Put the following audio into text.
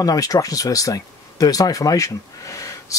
No instructions for this thing. There is no information.